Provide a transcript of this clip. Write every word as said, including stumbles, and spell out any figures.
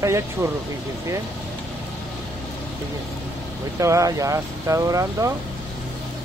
Ya churro, fíjense. Fíjense. Ahorita va, ya se está dorando.